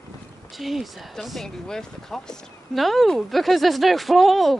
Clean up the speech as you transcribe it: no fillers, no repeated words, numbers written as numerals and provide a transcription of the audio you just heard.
Jesus. Don't think it'd be worth the cost. No, because there's no floor.